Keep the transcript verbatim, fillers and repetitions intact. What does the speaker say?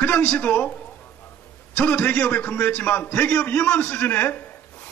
그 당시도 저도 대기업에 근무했지만 대기업 임원 수준의.